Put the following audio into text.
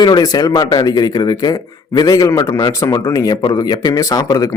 இதனுடைய செயல்பாட்டை அதிகரிக்கிறதுக்கு விதைகள் மற்றும் நட்ஸை மட்டும் நீங்கள் எப்பயுமே சாப்பிட்றதுக்கு.